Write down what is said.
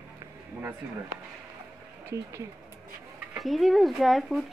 मुनासिब रेट। ठीक है। ठीक है, बस ड्राई फ्रूट।